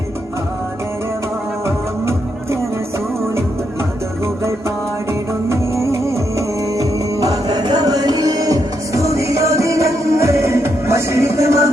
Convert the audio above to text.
ആദരവാം മുത്തറസൂലിൻ മദ്ഹുകൾ പാടിടുന്നേ. സ്തുതിയോദിനങ്ങൾ.